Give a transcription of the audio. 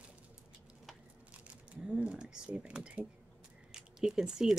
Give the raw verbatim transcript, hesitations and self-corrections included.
Oh, I see if I can take, if you can see.